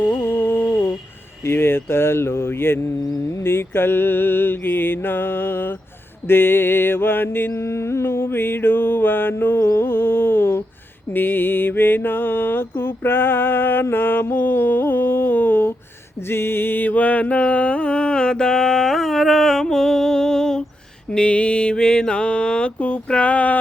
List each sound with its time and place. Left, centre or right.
0.2 s humming: left
1.5 s mantra: left
7.5 s mantra: left
13.9 s a sound: left
16.3 s music: left; by 20.7 s centre
21.1 s mantra: left